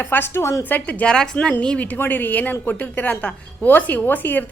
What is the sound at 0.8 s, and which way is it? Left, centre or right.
Speech, centre.